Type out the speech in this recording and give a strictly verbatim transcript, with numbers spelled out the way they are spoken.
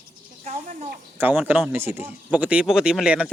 เกามันเนาะ เกามันก็นอนในสิติปกติปกติมันแล่นนำ